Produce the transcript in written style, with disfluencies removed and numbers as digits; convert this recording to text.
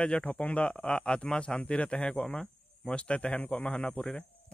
ᱡᱮ ᱴᱷᱚᱯᱚᱝ ᱫᱟ ᱟᱛᱢᱟ ᱥᱟᱱᱛᱤ ᱨᱮ ᱛᱟᱦᱮᱸ ᱠᱚᱜ ᱢᱟ, ᱢᱚᱡᱽ ᱛᱮ ᱛᱟᱦᱮᱱ ᱠᱚᱜ ᱢᱟ ᱦᱟᱱᱟ ᱯᱩᱨᱤ ᱨᱮ᱾